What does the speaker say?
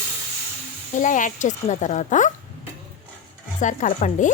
ఇలా యాడ్ చేసుకున్న తర్వాత ఒకసారి కలపండి.